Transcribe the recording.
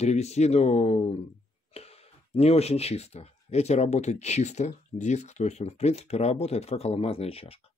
Древесину не очень чисто. Эти работают чисто, диск, то есть он в принципе работает как алмазная чашка.